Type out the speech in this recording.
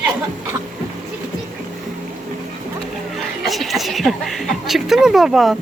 Çık çık. Çıktı mı baban?